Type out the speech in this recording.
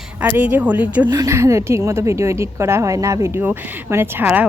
আর এই যে হোলির জন্য না ঠিক মতো ভিডিও এডিট করা হয় না, ভিডিও মানে ছাড়া।